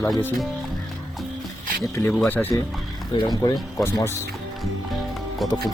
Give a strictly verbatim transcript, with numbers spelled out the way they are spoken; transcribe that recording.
লাগিয়েছি, একটি লেবু গাছ আছে। তো এরকম করে কসমস কত ফুল।